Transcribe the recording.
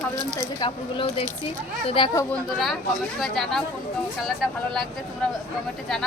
ভাবলাম তাই যে কাপড়গুলোও দেখছি। তো দেখো বন্ধুরা, কমেন্ট করে জানাও কোন কালারটা ভালো লাগছে, তোমরা কমেন্টে জানাও।